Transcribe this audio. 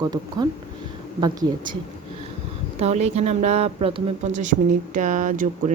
কতক্ষণ বাকি আছে। তাহলে এখানে আমরা প্রথমে 50 মিনিটটা যোগ করে।